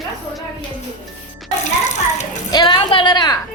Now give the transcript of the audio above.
ஏ வாங்க எல்லாரும்.